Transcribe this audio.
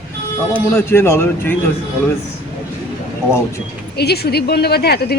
আমার মনে হয় চেঞ্জ অলওয়েজ হওয়া উচিত। এই যে সুদীপ বন্দ্যোপাধ্যায় এতদিন।